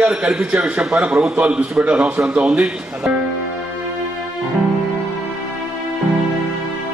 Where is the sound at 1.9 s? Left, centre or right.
Centre.